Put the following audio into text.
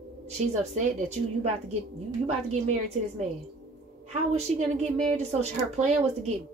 She's upset that you about to get married to this man. How was she gonna get married to? So her plan was to get